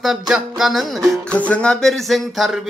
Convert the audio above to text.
Жатканың кызыңа берсең тарбия.